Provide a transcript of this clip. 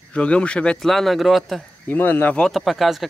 Jogamos o Chevette lá na grota. E, mano, na volta pra casa com a